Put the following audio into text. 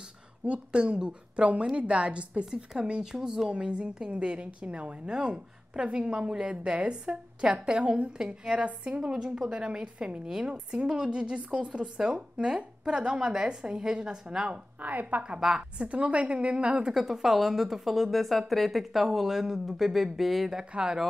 Lutando para a humanidade, especificamente os homens, entenderem que não é não, para vir uma mulher dessa, que até ontem era símbolo de empoderamento feminino, símbolo de desconstrução, né? Pra dar uma dessa em rede nacional? Ah, é pra acabar. Se tu não tá entendendo nada do que eu tô falando, eu tô falando dessa treta que tá rolando do BBB, da Carol.